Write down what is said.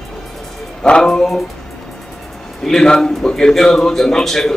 ನಾನು ಇಲ್ಲಿ ಗೆದ್ದಿರೋದು ಜನರಲ್ ಕ್ಷೇತ್ರ.